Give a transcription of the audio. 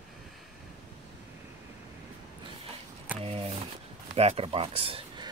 And back of the box.